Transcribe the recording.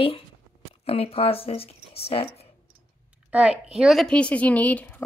Let me pause this, give me a sec. Alright, here are the pieces you need.